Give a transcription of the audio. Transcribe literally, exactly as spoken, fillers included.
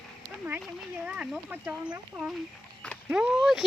ต้นไม้ยังไม่เยอะอะนกมาจองแล้วฟอง โอ้ย